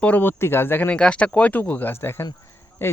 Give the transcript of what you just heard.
পরবর্তী গাছ দেখেন, এই গাছটা কয়টুকু গাছ দেখেন। এই।